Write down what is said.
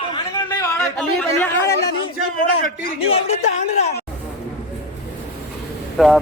നീ ആണല്ല, നീ എവിടുത്തെ ആണടാ?